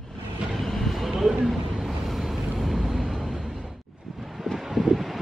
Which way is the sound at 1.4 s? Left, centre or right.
Centre.